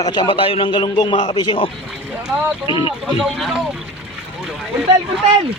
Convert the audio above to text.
Nakachamba tayo ng galunggong mga kapising oh. Puntel, puntel!